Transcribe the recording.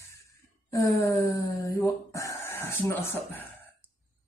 ايوا شنو آخر؟